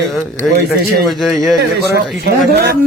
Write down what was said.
এটা কি ওই যে ইয়ে করে কি?